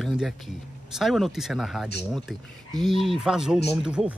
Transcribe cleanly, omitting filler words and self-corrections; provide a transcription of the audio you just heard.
Grande aqui. Saiu a notícia na rádio ontem e vazou o nome do vovô.